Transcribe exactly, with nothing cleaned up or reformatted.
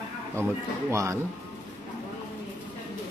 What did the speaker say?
ปลาหมึกหวาน